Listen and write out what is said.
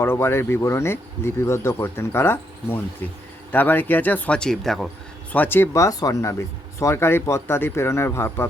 কারবারের বিবরণী লিপিবদ্ধ করতেন কারা? মন্ত্রী। তারপরে কী আছে? সচিব। দেখো, সচিব বা সন্ন্যাবিশ সরকারি পত্রাদি প্রেরণের ভারপ্রাপ্ত।